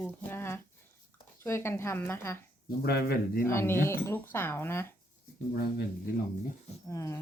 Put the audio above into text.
นะคะ ช่วยกันทำนะคะ Det ble veldig อันนี้ lange. ลูกสาวนะ Det ble veldig lange. อืม